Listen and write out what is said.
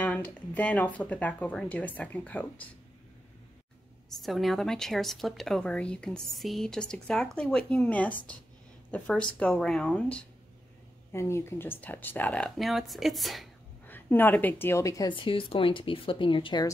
And then I'll flip it back over and do a second coat. So now that my chair's flipped over, you can see just exactly what you missed the first go round, and you can just touch that up. Now it's not a big deal because who's going to be flipping your chairs?